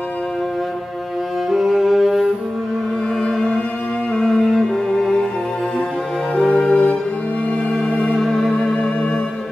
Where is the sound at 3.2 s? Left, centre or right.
Centre.